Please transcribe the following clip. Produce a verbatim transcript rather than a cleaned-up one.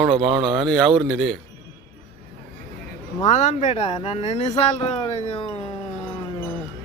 బాగున్నా బాగున్నా కానీ యా ఊరు నీది? మాదన్పేట. నన్ను ఎన్నిసార్లు?